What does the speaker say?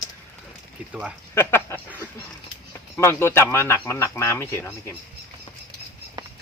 กี่ตัว บางตัวจับมาหนักมันหนักน้ำไม่เฉยนะพี่เกม